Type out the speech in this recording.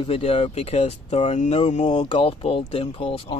Video because there are no more golf ball dimples on.